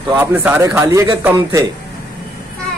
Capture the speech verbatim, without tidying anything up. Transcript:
तो आपने सारे खा लिए कि कम थे?